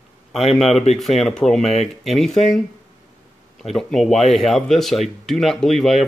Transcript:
I am not a big fan of ProMag anything. I don't know why I have this. I do not believe I ever